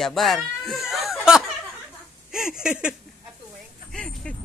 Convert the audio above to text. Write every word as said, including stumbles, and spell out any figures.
Jabar.